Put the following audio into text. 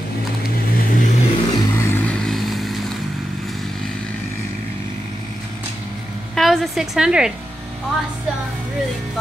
How was the 600? Awesome, really fun.